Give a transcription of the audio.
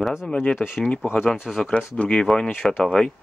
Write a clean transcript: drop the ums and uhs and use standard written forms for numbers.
Tym razem będzie to silnik pochodzący z okresu II wojny światowej.